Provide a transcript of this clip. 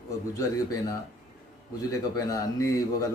గుజ్జు అరిగిపోయినా, గుజ్జు లేకపోయినా అన్ని ఇవ్వగల.